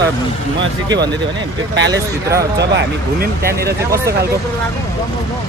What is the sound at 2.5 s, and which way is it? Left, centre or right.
Speech, right.